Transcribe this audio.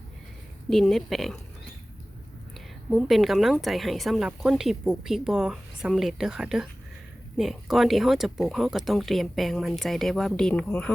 ดินในแปลง บุ๋มเป็นกำลังใจให้สำหรับคนที่ปลูกพริกบ่สำเร็จเด้อค่ะเด้อ เนี่ยก่อนที่เราจะปลูกเราก็ต้องเตรียมแปลงมั่นใจได้ว่าดินของเรา